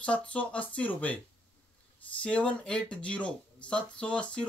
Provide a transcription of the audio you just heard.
780 रुपये, 780, 780।